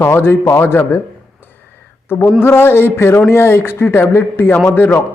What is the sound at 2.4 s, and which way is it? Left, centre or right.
A man's voice, left.